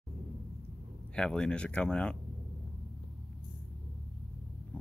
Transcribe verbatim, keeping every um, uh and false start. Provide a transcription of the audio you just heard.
Javelinas are coming out.